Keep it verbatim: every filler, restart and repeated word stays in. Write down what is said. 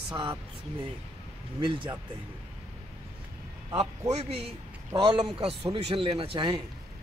साथ में मिल जाते हैं। आप कोई भी प्रॉब्लम का सॉल्यूशन लेना चाहें।